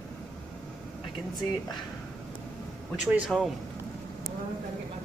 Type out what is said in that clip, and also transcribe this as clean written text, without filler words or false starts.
I can see. Which way's home?